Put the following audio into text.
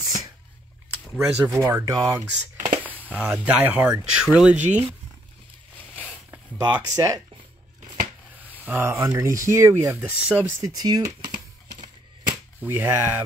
Reservoir Dogs Die Hard Trilogy box set. Underneath here, we have The Substitute. We have